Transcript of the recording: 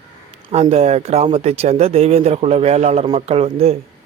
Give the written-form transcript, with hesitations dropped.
அந்த கிராமத்தைச் சேர்ந்த தேவேந்திர குல வேளாளர் மக்கள் வந்து.